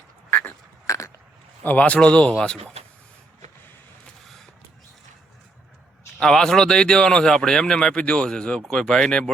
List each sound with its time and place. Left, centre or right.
0.3 s a sound: left
0.9 s biting: left
1.6 s speech: centre
6.1 s speech: centre